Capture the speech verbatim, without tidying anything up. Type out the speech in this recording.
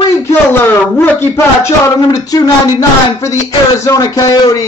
Three-color rookie patch auto number two ninety-nine for the Arizona Coyotes.